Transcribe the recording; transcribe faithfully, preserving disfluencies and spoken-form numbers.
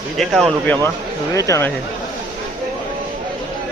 એકાવન રૂપિયામાં વેચાણ છે.